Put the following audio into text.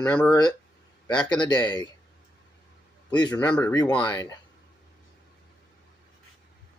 Remember it back in the day. Please remember to rewind.